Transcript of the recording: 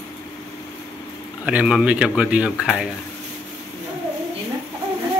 अरे मम्मी के अब गोदी में अब खाएगा।